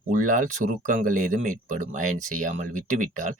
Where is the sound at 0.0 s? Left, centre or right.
Right.